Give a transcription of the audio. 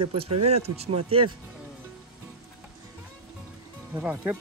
Depois pra ver, né, Tuti? Se manteve? Levantei.